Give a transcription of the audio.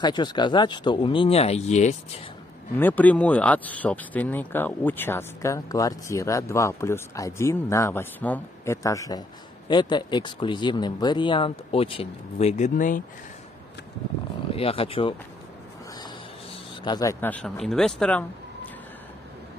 Хочу сказать, что у меня есть напрямую от собственника участка квартира 2+1 на 8 этаже. Это эксклюзивный вариант, очень выгодный. Я хочу сказать нашим инвесторам,